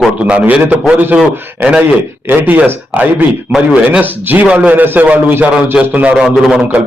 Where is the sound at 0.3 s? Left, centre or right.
Right.